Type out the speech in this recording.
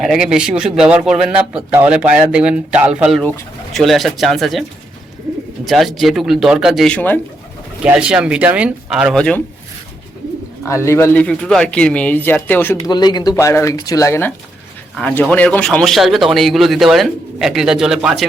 পায়রাকে বেশি ওষুধ ব্যবহার করবেন না, তাহলে পায়রা দেখবেন টাল ফাল রোগ চলে আসার চান্স আছে। জাস্ট যেটুকু দরকার যেই সময় ক্যালসিয়াম, ভিটামিন আর হজম আর লিভার লিফ আর কৃমি, এই চারটে ওষুধ করলেই কিন্তু পায়রার কিছু লাগে না। আর যখন এরকম সমস্যা আসবে তখন এইগুলো দিতে পারেন, 1 লিটার জলে 5।